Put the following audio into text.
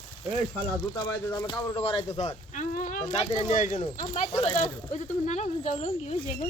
এই শালা জুতা বাইতে আমার কাপড়টা বাড়াইতে স্যার। দাদিরে নিয়ে আইজনু। ওই যে তুমি নানা যাও লুঙ্গি ওই যে।